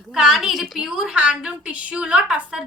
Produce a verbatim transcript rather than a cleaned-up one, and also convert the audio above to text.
కానీ ఇది pure handloom టిష్యూలో టస్సర్.